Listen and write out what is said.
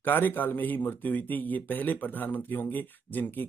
कार्यकाल में ही मृत्यु हुई थी। ये पहले प्रधानमंत्री होंगे जिनकी